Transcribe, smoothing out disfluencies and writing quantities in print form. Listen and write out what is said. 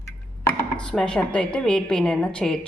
స్మాషర్తో అయితే వేడి పైన చేయొచ్చు.